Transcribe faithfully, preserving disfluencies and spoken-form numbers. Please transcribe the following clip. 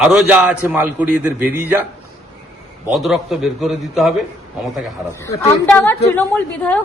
আরো যা আছে মালকড়ি এদের বেরিয়ে যাক, বদরক্ত বের করে দিতে হবে, মমতাকে হারাতে হবে। আমডাঙ্গা তৃণমূল বিধায়ক।